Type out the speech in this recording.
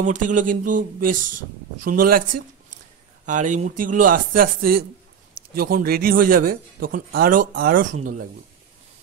মূর্তিগুলো কিন্তু বেশ সুন্দর লাগছে। আর এই মূর্তিগুলো আস্তে আস্তে যখন রেডি হয়ে যাবে তখন আরও আরও সুন্দর লাগবে।